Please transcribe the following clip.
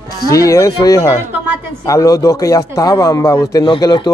Sí, eso, hija. A los dos que ya estaban, va. Usted no que lo estuvo.